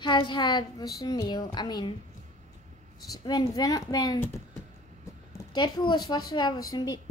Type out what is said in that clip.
Has had the symbiote. I mean, when Deadpool was first to have a symbiote.